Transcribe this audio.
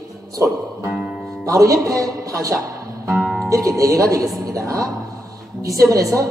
솔, 바로 옆에 파샵, 이렇게 4개가 되겠습니다. B7에서.